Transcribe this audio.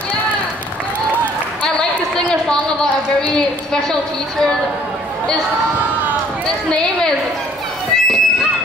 I'd like to sing a song about a very special teacher. His name is.